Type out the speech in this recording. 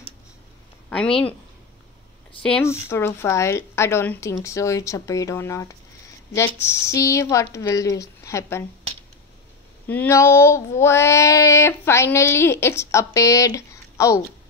I mean, same profile. I don't think so it's a paid or not. Let's see what will happen. No way! Finally, it's a paid. Oh.